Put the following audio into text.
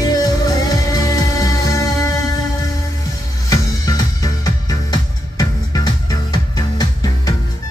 Yêu em.